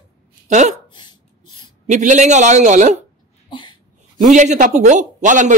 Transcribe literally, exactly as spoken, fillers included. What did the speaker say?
నీ పిల్లలు ఏం కావాలి? ఆగం కావాలా? నువ్వు చేసే తప్పుకు వాళ్ళు అనుభవి.